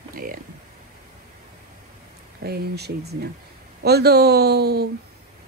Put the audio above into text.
Ayan. Ayan yung shades niya. Although,